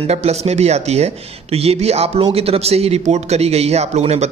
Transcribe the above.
100+ में भी आती है। तो ये भी आप लोगों की तरफ से ही रिपोर्ट करी गई है, आप लोगों ने।